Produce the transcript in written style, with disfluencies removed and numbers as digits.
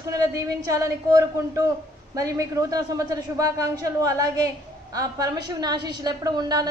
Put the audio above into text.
దీవించాలని కోరుకుంటూ మరి మీకు నూతన సంవత్సర శుభాకాంక్షలు. అలాగే ఆ పరమశివుని ఆశీస్సులు ఎప్పుడు ఉండాలని.